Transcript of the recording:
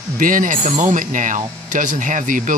Ben at the moment now doesn't have the ability.